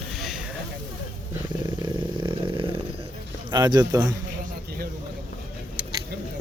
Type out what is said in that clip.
આ જો તો.